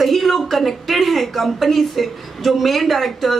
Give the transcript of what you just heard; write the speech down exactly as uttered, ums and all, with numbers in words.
सही लोग कनेक्टेड हैं कंपनी से, जो मेन डायरेक्टर।